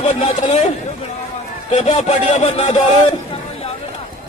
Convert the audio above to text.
पर ना चले, कृपया पटिया पर ना दौड़े।